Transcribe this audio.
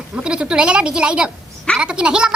હું કીધું છૂટું લઈ લે, બીજી લાવી દઉં. મારા તો કે નહીં.